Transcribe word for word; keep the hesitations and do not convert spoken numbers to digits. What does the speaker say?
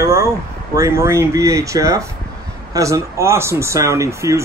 Raymarine V H F, has an awesome sounding fuse.